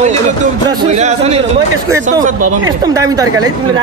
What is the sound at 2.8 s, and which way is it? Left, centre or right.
Speech, centre.